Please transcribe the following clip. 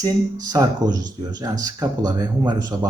Sinsarkozis diyoruz. Yani scapula ve humerus'a.